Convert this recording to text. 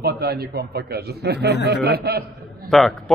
Ботаник вам покажет. Так.